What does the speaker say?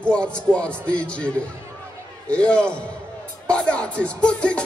Squabs, DJ there. Yeah. Bad artists, put things.